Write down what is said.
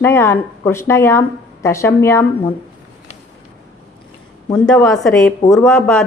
కృష్ణయాం దశమ్యాం ముందవాసరే.